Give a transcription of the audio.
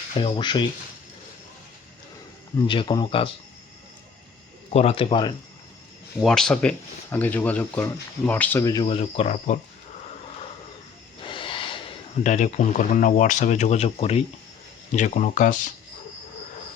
তাই অবশ্যই যে কোনো কাজ করাতে পারেন। হোয়াটসঅ্যাপে আগে যোগাযোগ করবেন। হোয়াটসঅ্যাপে যোগাযোগ করার পর ডাইরেক্ট ফোন করবেন না, হোয়াটসঅ্যাপে যোগাযোগ করেই যে কোনো কাজ।